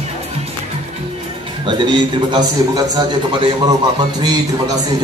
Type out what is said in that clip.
Jadi terima kasih bukan sahaja kepada Yang Berhormat Menteri, terima kasih.